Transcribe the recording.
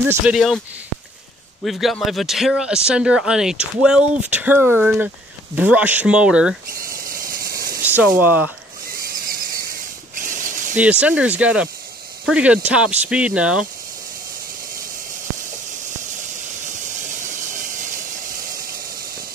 In this video, we've got my Vaterra Ascender on a 12-turn brushed motor. So, the Ascender's got a pretty good top speed now.